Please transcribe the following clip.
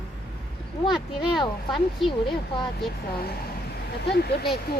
งวดที่แล้วฝันคิวเด้อพอ72แต่เพิ่งจุดเลขธูป